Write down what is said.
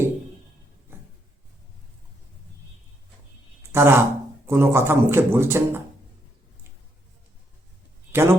তারা কোনো কথা মুখে বলছেন না। কেন?